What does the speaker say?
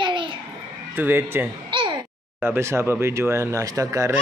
तू वेच है। ताबिश साहब अभी जो है नाश्ता कर रहे।